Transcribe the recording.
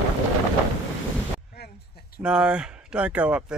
No, don't go up there.